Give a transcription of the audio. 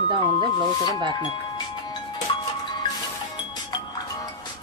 இதுதான் வந்து ப்ளவுஸோட பேக் நெக்.